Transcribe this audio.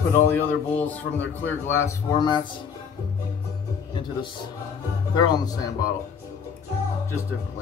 Put all the other bowls from their clear glass formats into this. They're all in the same bottle, just different.